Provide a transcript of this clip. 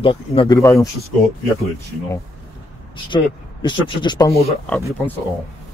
I nagrywają wszystko jak leci, no. Jeszcze przecież pan może, a wie pan co, o.